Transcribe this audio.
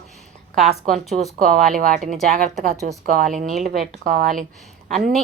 కాసుకొని చూసుకోవాలి, వాటిని జాగ్రత్తగా చూసుకోవాలి, నీళ్ళు పెట్టుకోవాలి, అన్నీ.